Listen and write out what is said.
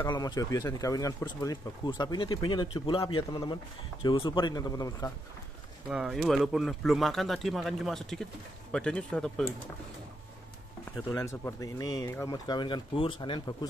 Kalau mau Jawa biasa dikawinkan bur seperti ini bagus. Tapi ini tipenya 70 up ya teman-teman. Jawa super ini teman-teman kak. Nah ini walaupun belum makan tadi, makan cuma sedikit, badannya sudah tebel. Jatuhan seperti ini. Ini kalau mau dikawinkan bur, sanen bagus.